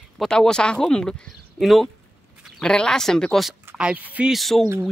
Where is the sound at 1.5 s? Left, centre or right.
Centre.